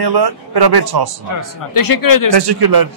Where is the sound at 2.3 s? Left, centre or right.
Right.